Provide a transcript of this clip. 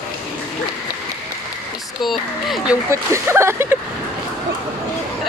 Diyos ko, yung put.